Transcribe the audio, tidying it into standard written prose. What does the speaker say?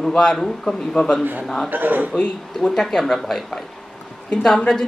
উর্বারুকম ইব বন্ধনাৎ, ওটাকে আমরা ভয় পাই। কিন্তু আমরা যদি